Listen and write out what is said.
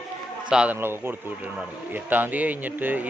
സാധനങ്ങളൊക്കെ കൊടുത്തു വിട്ടിട്ടുണ്ടായിരുന്നു. 8-ാം തീയതി കഴിഞ്ഞിട്ട്.